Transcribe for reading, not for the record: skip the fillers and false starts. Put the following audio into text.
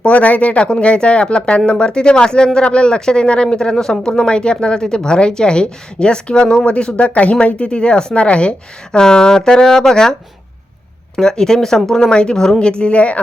पद आहे ते टाकून घ्यायचं आहे. आपला पॅन नंबर तिथे वाचल्यानंतर आपल्याला लक्षात येणार आहे मित्रांनो, संपूर्ण माहिती आपल्याला तिथे भरायची आहे. यस किंवा नोमध्ये सुद्धा काही माहिती तिथे असणार आहे. तर बघा, इथे मी संपूर्ण माहिती भरून घेतलेली आहे.